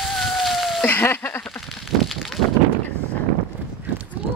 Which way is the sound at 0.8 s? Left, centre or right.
Left.